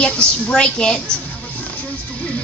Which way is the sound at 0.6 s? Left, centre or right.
Centre.